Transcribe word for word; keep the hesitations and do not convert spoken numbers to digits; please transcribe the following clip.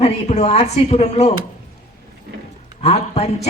మరి ఇప్పుడు ఆర్సీపురంలో ఆ పంచ.